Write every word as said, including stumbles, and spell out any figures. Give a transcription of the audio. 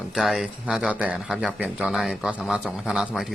นใจหน้าจอแตกนะครับ อยากเปลี่ยนจอในก็สามารถส่งให้ทางร้านสมัยถือ